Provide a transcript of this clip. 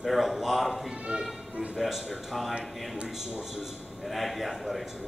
There are a lot of people who invest their time and resources in Aggie athletics, and